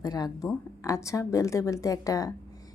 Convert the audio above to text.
রাখবো। আচ্ছা, বেলতে বেলতে একটা